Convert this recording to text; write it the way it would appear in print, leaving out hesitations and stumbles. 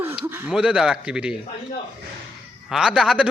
মধ্যে দাও এক কিবিরি। হাতে হাতে।